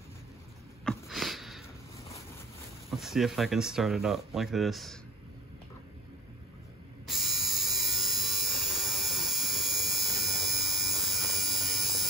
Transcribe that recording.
Let's see if I can start it up like this.